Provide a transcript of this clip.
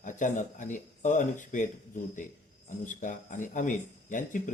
अचानक आणि अनएक्सपेक्टेड जुळते. अनुष्का आणि अमित यांची.